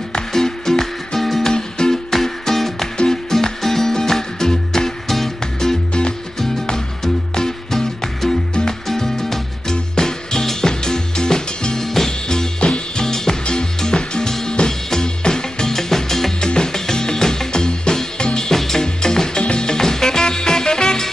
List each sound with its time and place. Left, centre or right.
0.3 s music: centre
1.5 s music: left
2.0 s music: centre
7.3 s music: centre
11.8 s music: centre
12.1 s music: left
16.3 s music: left
18.5 s music: centre